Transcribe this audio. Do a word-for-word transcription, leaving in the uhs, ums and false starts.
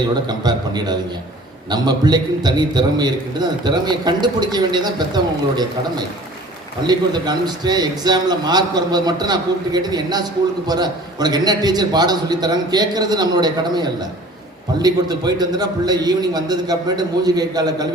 பிள்ளைகளோட கம்பேர் பண்ணிடாதீங்க. நம்ம பிள்ளைக்கும் தனி திறமை இருக்கின்றது. அந்த திறமையை கண்டுபிடிக்க வேண்டியதான் பெற்றவங்களுடைய கடமை. பள்ளிக்கூடத்துக்கு அனுப்பிச்சிட்டேன், எக்ஸாமில் மார்க் வரும்போது மட்டும் நான் கூப்பிட்டு கேட்டு, நீ என்ன ஸ்கூலுக்கு போகிற, உனக்கு என்ன டீச்சர் பாடம் சொல்லித் தராங்கன்னு கேட்கறது நம்மளுடைய கடமை அல்ல. பள்ளிக்கூடத்துக்கு போயிட்டு வந்துட்டா பிள்ளை ஈவினிங் வந்ததுக்கு அப்புறமேட்டு மூஞ்சி கை காலை கழுவி.